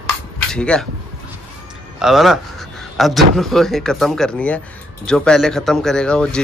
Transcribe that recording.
ठीक है। अब है ना, अब दोनों को ये ख़त्म करनी है, जो पहले ख़त्म करेगा वो जीत।